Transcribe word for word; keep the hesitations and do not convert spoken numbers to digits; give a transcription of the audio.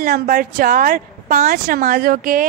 Number चार, पांच नमाज़ों के।